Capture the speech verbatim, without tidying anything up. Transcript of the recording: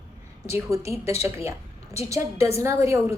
जी होती दशक्रिया, जिच्या डझनावरी आवृत्ती.